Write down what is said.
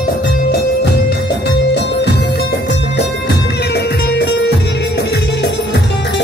(no speech)